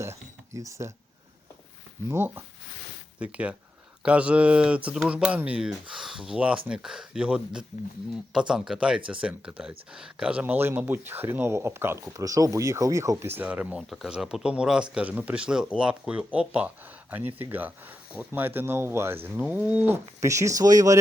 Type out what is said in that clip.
І все. Ну, таке. Каже, це дружбан мій власник, його пацан катається, син катається. Каже, малий, мабуть, хріново обкатку пройшов, бо їхав, їхав після ремонту. Каже, а потім раз, каже, ми прийшли лапкою, опа, а ніфіга. От майте на увазі. Ну, пишіть свої варіанти.